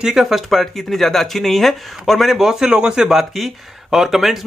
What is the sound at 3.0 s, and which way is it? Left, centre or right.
Speech, centre.